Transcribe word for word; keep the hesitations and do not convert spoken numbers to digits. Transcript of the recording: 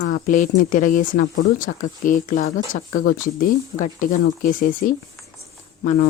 ఆ ప్లేట్ని తిరగేసినప్పుడు చక్కగా కేక్ లాగా చక్కగా వచ్చిద్ది. గట్టిగా నొక్కేసేసి మనం.